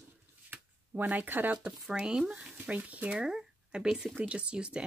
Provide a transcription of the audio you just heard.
When I cut out the frame right here, I basically just used the